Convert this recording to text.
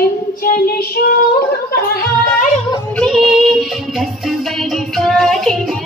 चंचल शोर बहारों में रस बरसा।